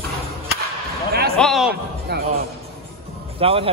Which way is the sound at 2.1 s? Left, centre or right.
Right.